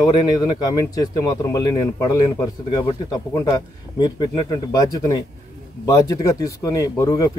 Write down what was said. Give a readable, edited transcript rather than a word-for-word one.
ఎవరైనా ఏదైనా కామెంట్ చేస్తే మాత్రం మళ్ళీ నేను పడలేని పరిస్థితి. కాబట్టి తప్పకుండా మీరు పెట్టినటువంటి బాధ్యతని బాధ్యతగా తీసుకొని బరువుగా.